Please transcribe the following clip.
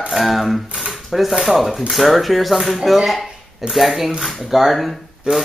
What is that called? A conservatory or something built? A deck. A decking, a garden.